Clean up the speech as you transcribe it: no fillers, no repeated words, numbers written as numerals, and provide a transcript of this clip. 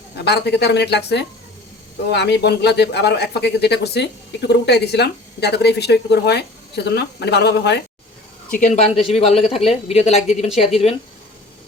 12 থেকে 13 মিনিট লাগছে। তো আমি বনগুলা যে আবার এক ফাঁকে যেটা করছি একটু করে উঠাই দিয়েছিলাম, যাতে করে এই ফিশটা একটু করে হয়, সেজন্য মানে ভালোভাবে হয়। চিকেন বান রেসিপি ভালো লেগে থাকলে ভিডিওতে লাইক দিয়ে দিবেন, শেয়ার দিয়ে দিবেন।